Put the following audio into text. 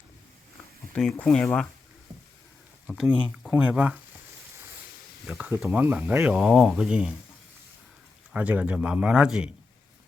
막둥이 콩 해봐. 막둥이 콩 해봐. 크게 도망도 안 가요. 그지? 아재가 이제 만만하지?